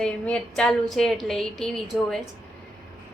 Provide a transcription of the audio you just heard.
Match ચાલુ છે એટલે એ ટીવી જોવે છે.